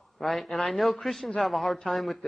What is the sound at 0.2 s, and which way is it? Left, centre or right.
A man's voice, centre.